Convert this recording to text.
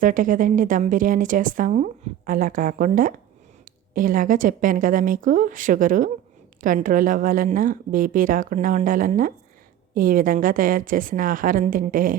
తోటే కదండి దమ్ బిర్యానీ చేస్తాము. అలా కాకుండా ఇలాగా చెప్పాను కదా మీకు, షుగరు కంట్రోల్ అవ్వాలన్నా బీపీ రాకుండా ఉండాలన్నా ఈ విధంగా తయారు చేసిన ఆహారం తింటే.